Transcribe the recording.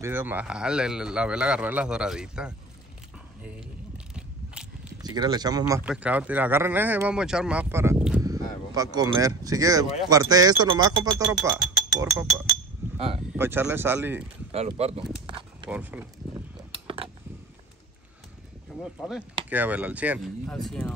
Video más. Ah, la vela agarró las doraditas. Sí. Si quieres le echamos más pescado, tira, agarren ese, vamos a echar más para comer. Así que cuarte esto nomás, compa Toro, pa. Porfa, pa. Para echarle sal y... Ah, lo parto. Porfa. ¿Qué, Abel? ¿Al 100? Al 100.